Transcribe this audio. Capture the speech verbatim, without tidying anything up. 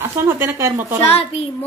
Asan hotel kair motor? Sabi.